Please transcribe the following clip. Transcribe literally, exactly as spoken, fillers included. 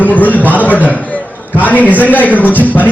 మూడు రోజులు బాధపడ్డాను. కానీ నిజంగా ఇక్కడికి వచ్చి పని.